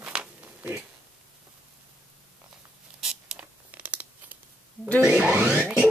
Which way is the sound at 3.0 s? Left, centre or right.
Centre.